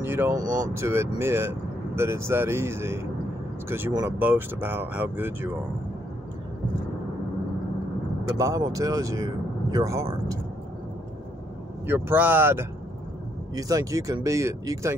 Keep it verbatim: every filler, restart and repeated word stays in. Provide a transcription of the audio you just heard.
You don't want to admit that it's that easy. It's 'cause you want to boast about how good you are. The Bible tells you your heart. Your pride, you think you can be it. You think